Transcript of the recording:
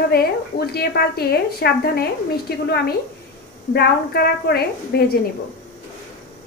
এভাবে উল্টিয়ে পাল্টিয়ে সাবধানে মিষ্টিগুলো আমি ব্রাউন কালার করে ভেজে নেব।